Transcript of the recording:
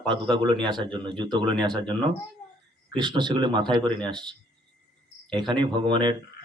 পাদুকাগুলো নিয়ে আসার জন্য, জুতোগুলো নিয়ে আসার জন্য কৃষ্ণ সেগুলো মাথায় করে নিয়ে আসছে। এখানেই ভগবানের।